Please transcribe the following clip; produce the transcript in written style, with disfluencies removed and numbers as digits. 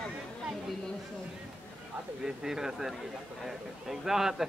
For the loss of. Busy person. Exam.